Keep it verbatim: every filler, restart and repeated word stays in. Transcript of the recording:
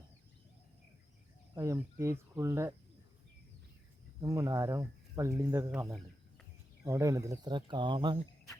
ആ M T സ്കൂളിന്റെ മുനാരം പള്ളീന്റെ ഒക്കെ കാണാനുണ്ട്. അവിടെയാണ് ഇതിലെത്ര കാണാൻ.